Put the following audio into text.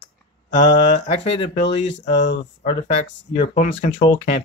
Activated abilities of artifacts your opponent's control can't